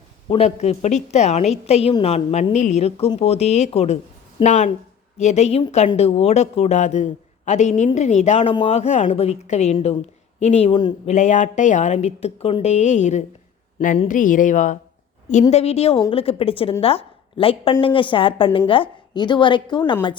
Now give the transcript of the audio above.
உனக்கு பிடித்த அனைத்தையும் நான் மண்ணில் இருக்கும் போதே கொடு. நான் எதையும் கண்டு ஓடக்கூடாது. அதை நின்று நிதானமாக அனுபவிக்க வேண்டும். இனி உன் விளையாட்டை ஆரம்பித்து கொண்டே இரு. நன்றி இறைவா. இந்த வீடியோ உங்களுக்கு பிடிச்சிருந்தா லைக் பண்ணுங்கள், ஷேர் பண்ணுங்கள். இதுவரைக்கும் நம்ம